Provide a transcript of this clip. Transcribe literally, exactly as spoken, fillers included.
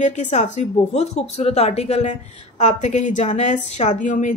के हिसाब से बहुत खूबसूरत आर्टिकल है। आपने कहीं जाना है शादियों में।